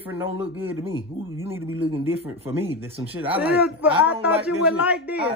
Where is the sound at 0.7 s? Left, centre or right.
Right.